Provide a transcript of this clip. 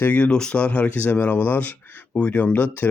Sevgili dostlar, herkese merhabalar. Bu videomda